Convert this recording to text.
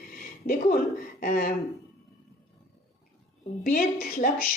দেখুন, বেদ।